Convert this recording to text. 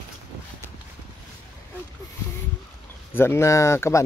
Dẫn các bạn.